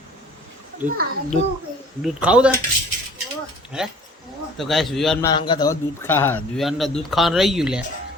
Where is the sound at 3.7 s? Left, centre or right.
Centre.